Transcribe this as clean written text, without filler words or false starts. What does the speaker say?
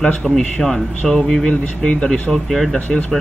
Plus commission. So we will display the result here, the sales.